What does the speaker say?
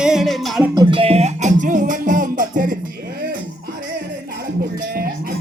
7 நாளுக்குள்ள அச்சு வெல்லம் பச்சரிசி, 6 7 நாளுக்குள்ள.